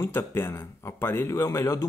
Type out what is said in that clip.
Muito a pena. O aparelho é o melhor do